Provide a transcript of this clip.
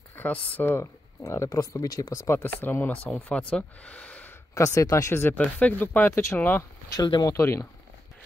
Ca să are prost obicei pe spate să rămână sau în față, ca să etanșeze perfect. După aia trecem la cel de motorină.